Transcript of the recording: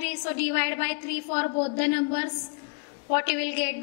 So divide by 3 for both the numbers. What you will get?